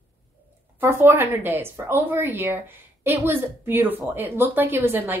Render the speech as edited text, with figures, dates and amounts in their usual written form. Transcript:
For 400 days, for over a year. It was beautiful. It looked like it was in like